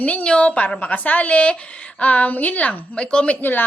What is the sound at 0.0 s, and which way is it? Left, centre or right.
A woman's voice, left.